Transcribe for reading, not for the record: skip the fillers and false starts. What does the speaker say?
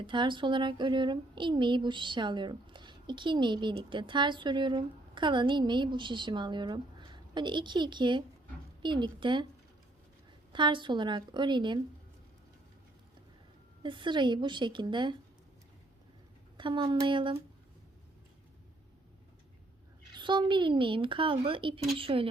Ters olarak örüyorum. İlmeği bu şişe alıyorum. 2 ilmeği birlikte ters örüyorum. Kalan ilmeği bu şişime alıyorum. Böyle 2 2 birlikte ters olarak örelim. Ve sırayı bu şekilde tamamlayalım. Son bir ilmeğim kaldı. İpimi şöyle